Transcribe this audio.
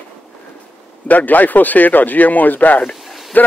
that glyphosate or GMO is bad. There